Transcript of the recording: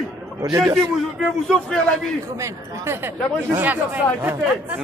Jésus vient vous offrir la vie. J'aimerais juste vous dire ça, écoutez.